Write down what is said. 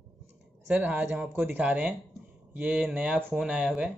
Sir आज हम आपको दिखा रहे हैं ये नया फ़ोन आया हुआ है।